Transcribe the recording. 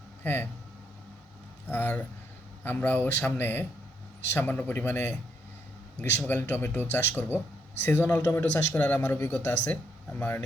হ্যাঁ, আর আমরাও সামনে সামান্য পরিমাণে গ্রীষ্মকালীন টমেটো চাষ করব। সিজনাল টমেটো চাষ করার আমার অভিজ্ঞতা আছে। আমার।